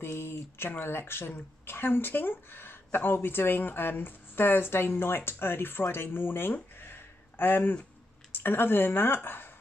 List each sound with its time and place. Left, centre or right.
0.0 s speech: left